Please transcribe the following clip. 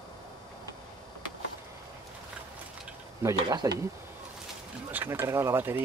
No llegas allí. Es que no he cargado la batería.